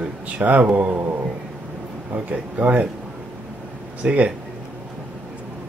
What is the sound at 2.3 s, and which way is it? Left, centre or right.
Speech, right.